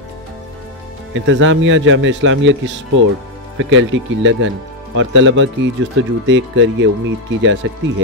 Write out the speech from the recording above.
इंतज़ामिया जामिया इस्लामिया की support, faculty की लगन और तलबा की जुस्तजू देख कर ये उम्मीद की जा सकती है।